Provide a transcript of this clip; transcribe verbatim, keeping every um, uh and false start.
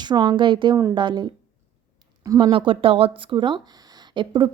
స్ట్రాంగ్గా అయితే ఉండాలి. మన ఒక థాట్స్ కూడా ఎప్పుడు.